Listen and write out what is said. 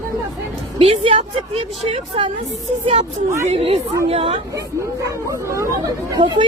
Biz yaptık diye bir şey yok. Sen nasıl siz yaptınız diyebilirsin ya. Kafayı